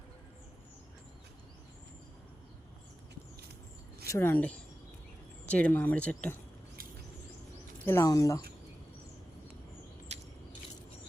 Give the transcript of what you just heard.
చూడండి జీడి మామిడి చెట్టు ఎలా ఉందో.